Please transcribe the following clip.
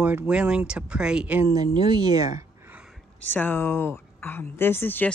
Lord willing, to pray in the new year. So this is just